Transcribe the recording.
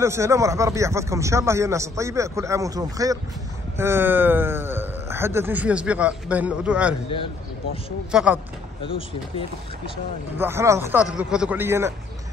وسهلا مرحبا، ربي يحفظكم ان شاء الله يا الناس الطيبة، كل عام وأنتم بخير. حدثني شوية سبيقه باه نعودوا عارفين فقط. هذو واش فيهم؟ فيه هذيك الخفيشه. خلاص خطاتك دوك هذوك عليا أنا.